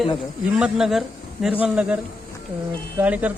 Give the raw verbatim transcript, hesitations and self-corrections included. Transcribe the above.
Himmatnagar, Nirmalnagar, a, Gadekar.